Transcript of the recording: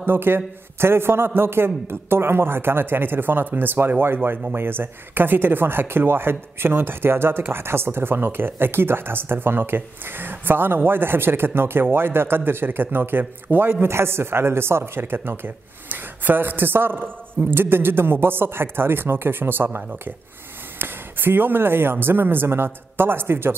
نوكيا. تليفونات نوكيا طول عمرها كانت يعني تليفونات بالنسبة لي وايد وايد مميزة، كان في تليفون حق كل واحد، شنو انت احتياجاتك راح تحصل تليفون نوكيا، أكيد راح تحصل تليفون نوكيا. فأنا وايد أحب شركة نوكيا، وايد أقدر شركة نوكيا، وايد متحسف على اللي صار بشركه نوكيا. فاختصار جدا جدا مبسط حق تاريخ نوكيا وشنو صار مع نوكيا. في يوم من الأيام، زمن من زمانات، طلع ستيف جوبز.